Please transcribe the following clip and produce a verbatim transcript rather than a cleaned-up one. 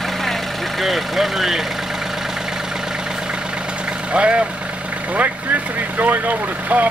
Okay. We good. Plug her in. I have electricity going over the top.